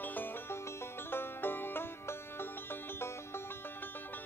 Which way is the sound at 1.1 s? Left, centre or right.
Left.